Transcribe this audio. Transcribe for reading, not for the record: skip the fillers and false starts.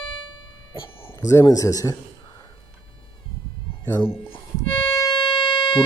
Zemin sesi. Yani.